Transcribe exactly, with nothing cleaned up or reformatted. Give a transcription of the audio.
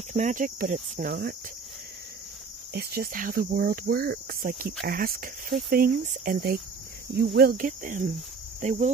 Magic, but it's not. It's just how the world works. Like, you ask for things and they, you will get them. They will.